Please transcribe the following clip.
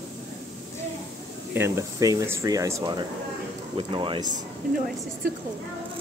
And the famous free ice water with no ice. No ice, it's too cold.